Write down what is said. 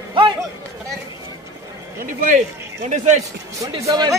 25, 26, 27.